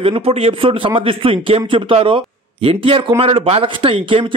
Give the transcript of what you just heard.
వెన్నుపోటు ఎపిసోడ్ను సమర్థిస్తూ ఇంకేం చెబుతారో, ఎన్టీఆర్ కుమారుడు బాలకృష్ణ ఇంకేమి